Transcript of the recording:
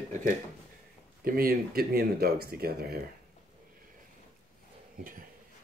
Okay, get me and the dogs together here. Okay.